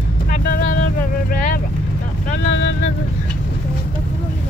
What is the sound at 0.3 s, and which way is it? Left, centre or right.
Vehicle, left.